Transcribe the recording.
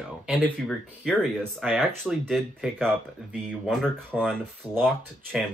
And if you were curious, I actually did pick up the WonderCon Flocked